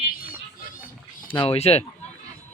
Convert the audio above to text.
না হইছে।